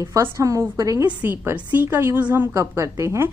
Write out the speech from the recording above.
First हम move करेंगे सी पर। सी का यूज हम कब करते हैं?